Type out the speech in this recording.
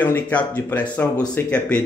Alicate de pressão, você que é pedreiro.